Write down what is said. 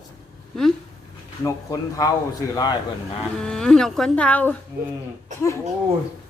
หืม นกคนเท่าสื่อลายเพิ่นนะ นกคนเท่า โอ้ย